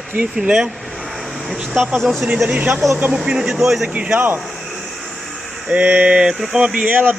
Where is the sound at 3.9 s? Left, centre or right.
Right.